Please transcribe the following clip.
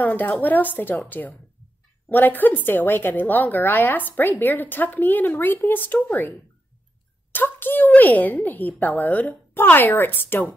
Found out what else they don't do. When I couldn't stay awake any longer, I asked Braidbeard to tuck me in and read me a story. "Tuck you in?" he bellowed. "Pirates don't